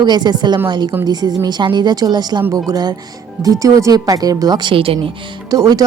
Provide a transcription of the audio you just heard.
Guys, আসসালামু আলাইকুম, this is me Sanida. চলে আসলাম বগুড়ার দ্বিতীয় যে পার্টের ব্লগ সেইটা নিয়ে। তো ওই তো।